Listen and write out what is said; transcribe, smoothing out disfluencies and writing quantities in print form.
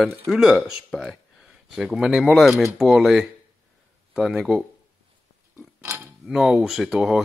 Ylöspäin. Se kun meni molemmin puoliin, tai niinku nousi tuohon.